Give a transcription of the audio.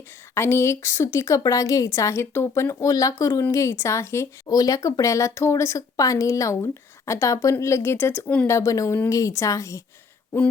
आणि एक सुती कपडा घ्यायचा आहे, तो पण ओला करून घ्यायचा आहे. ओल्या कपड्याला थोडंसं पाणी लावून आता आपण लगेचच उंडा बनवून घ्यायचा आहे.